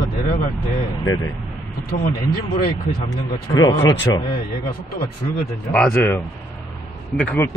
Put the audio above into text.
내려갈 때 네네. 보통은 엔진 브레이크 잡는 것처럼 그렇죠. 예, 얘가 속도가 줄거든요. 맞아요. 근데 그걸